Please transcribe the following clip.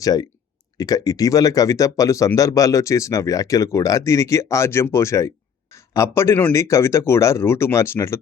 ఇక ఇటీవల కవిత పలు సందర్భాల్లో చేసిన వ్యాఖ్యలు కూడా దీనికి ఆజ్యం పోశాయి. అప్పటి నుండి కవిత కూడా రూటు మార్చినట్లు.